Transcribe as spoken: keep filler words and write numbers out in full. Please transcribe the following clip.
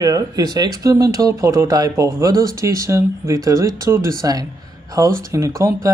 Here is an experimental prototype of weather station with a retro design housed in a compact.